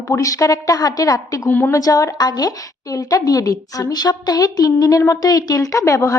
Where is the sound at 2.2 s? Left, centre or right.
Left.